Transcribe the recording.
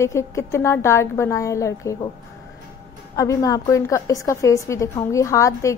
देखिए कितना डार्क बनाया है लड़के को। अभी मैं आपको इसका फेस भी दिखाऊंगी। हाथ।